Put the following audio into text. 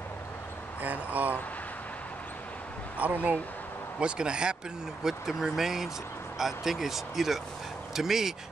And I don't know what's going to happen with the remains. I think it's either, to me,